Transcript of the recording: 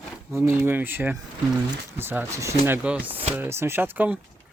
Wymieniłem się za coś innego z sąsiadką.